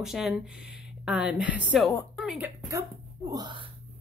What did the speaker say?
So let me get a cup.